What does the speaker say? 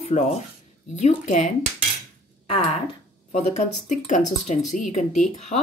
Flour, you can add for the thick consistency, you can take